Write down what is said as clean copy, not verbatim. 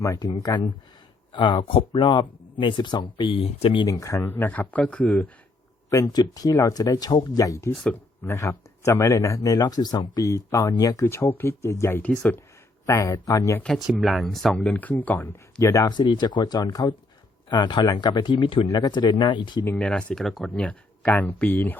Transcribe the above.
หมายถึงการ ครบรอบใน 12 ปีจะมี 1 ครั้งนะครับ ก็คือ เป็นจุดที่เราจะได้โชคใหญ่ที่สุดนะครับจำไว้เลยนะในรอบ 12 ปีตอนนี้คือโชคที่จะใหญ่ที่สุด แต่ตอนนี้แค่ชิมลาง 2 เดือนครึ่งก่อน เดี๋ยวดาวพฤหัสบดีจะโคจรเข้า ถอยหลังกลับไปที่มิถุนแล้วก็จะเดินหน้าอีกทีหนึ่งในราศีกรกฎเนี่ยกลางปี